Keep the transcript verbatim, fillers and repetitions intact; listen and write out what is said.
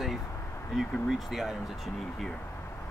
Safe, and you can reach the items that you need here.